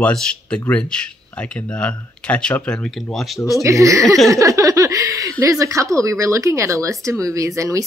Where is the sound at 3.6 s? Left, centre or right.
Right.